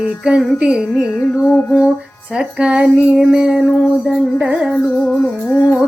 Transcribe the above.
కంటి నిలువు చక్కని మేను దండలును.